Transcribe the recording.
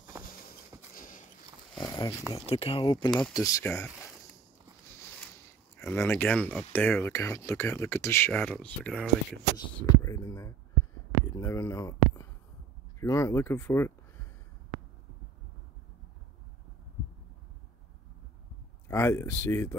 Look how open up this got. And then again, up there, look at the shadows. Look at how they could just sit right in there. You'd never know it. If you weren't looking for it. I see.